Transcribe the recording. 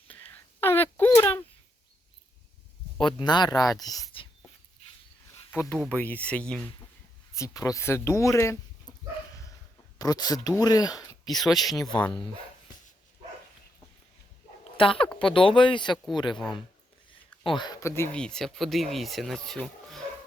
Але курам одна радість. Подобаються їм ці процедури. Процедури пісочні ванни. Так, подобаються кури вам. О, подивіться, подивіться на цю.